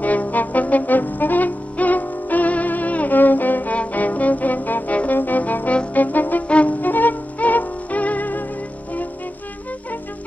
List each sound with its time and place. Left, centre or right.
0.0 s brass instrument: left
5.9 s music: left